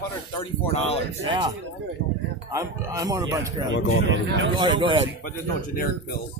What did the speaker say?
$134. Yeah. I'm on a bunch of crap. All right, go ahead. But there's no generic pills.